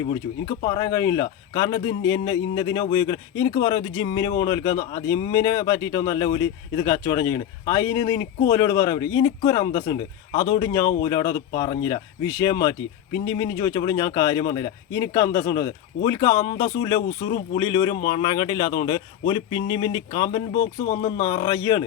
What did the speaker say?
പിടിച്ചു. എനിക്ക് പറയാൻ കഴിയില്ല. കാരണം ഇത് എന്നെ ഇന്നതിനെ ഉപയോഗിക്കണം. എനിക്ക് പറയാം, ഇത് ജിമ്മിന് പോകണവർക്ക് ജിമ്മിനെ പറ്റിയിട്ടൊന്നല്ല ഓല് ഇത് കച്ചവടം ചെയ്യണത്. അതിന് എനിക്ക് ഓലോട് പറയാൻ പറ്റും. എനിക്കൊരു അന്തസ്സുണ്ട്. അതുകൊണ്ട് ഞാൻ ഓലോട് അത് പറഞ്ഞില്ല, വിഷയം മാറ്റി. പിന്നെ പിന്നെ ചോദിച്ചപ്പോൾ ഞാൻ കാര്യം പറഞ്ഞില്ല. എനിക്ക് അന്തസ്സുണ്ട്. ഓൽക്ക് അന്തസ്സുമില്ല, ഉസുറും പുളിയില്ല, ഒരു മണ്ണാങ്കട്ടില്ലാത്തതുകൊണ്ട് ഓല് പിന്നെ പിന്നെ കമൻറ്റ് ബോക്സ് വന്ന് നിറയാണ്.